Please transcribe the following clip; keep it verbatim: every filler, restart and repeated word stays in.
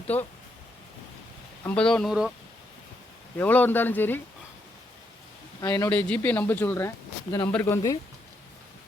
பத்தோ ஐம்பதோ நூறோ எவ்வளோ இருந்தாலும் சரி, நான் என்னுடைய ஜிபே நம்பர் சொல்கிறேன். இந்த நம்பருக்கு வந்து.